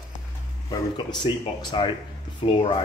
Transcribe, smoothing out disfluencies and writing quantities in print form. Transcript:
Where we've got the seat box out, the floor out.